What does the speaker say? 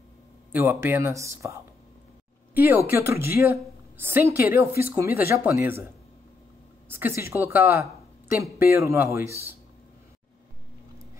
Eu apenas falo. E eu que outro dia, sem querer, eu fiz comida japonesa. Esqueci de colocar tempero no arroz.